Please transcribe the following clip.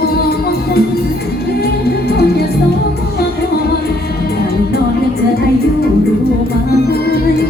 คนคิดถึงคนยโสธรอย่าลูกนอนยังเจออายุรู้ไหม